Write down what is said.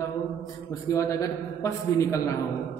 हो, उसके बाद अगर पस भी निकल रहा हो।